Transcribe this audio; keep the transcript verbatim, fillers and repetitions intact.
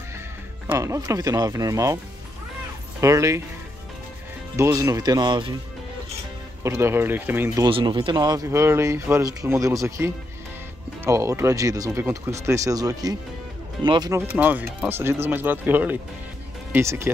Ó, nove e noventa e nove normal. Hurley, doze e noventa e nove. Outro da Hurley aqui também, doze e noventa e nove. Hurley, vários outros modelos aqui. Ó, outro Adidas, vamos ver quanto custa esse azul aqui. nove e noventa e nove. Nossa, Adidas é mais barato que Hurley. Esse aqui é